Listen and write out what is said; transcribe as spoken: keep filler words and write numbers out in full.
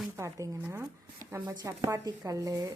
பார்த்தீங்கன்னா நம்ம சப்பாத்தி கல்.